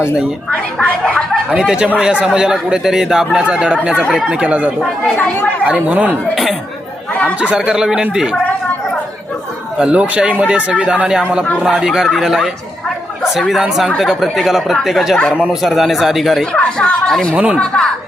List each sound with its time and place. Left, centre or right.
0.8 s speech: left
1.5 s speech: centre
7.3 s speech: right
9.7 s speech: centre
13.5 s speech: centre
16.4 s speech: centre
17.3 s speech: centre
17.6 s speech: centre